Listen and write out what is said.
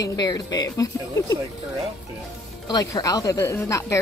Bears, babe. It looks like her outfit. Like her outfit, but it's not